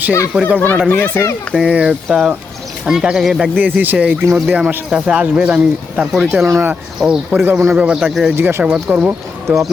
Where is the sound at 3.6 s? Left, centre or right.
Right.